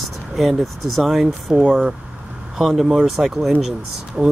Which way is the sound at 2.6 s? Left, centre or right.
Centre.